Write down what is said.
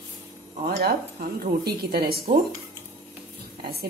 और अब हम रोटी की तरह इसको ऐसे।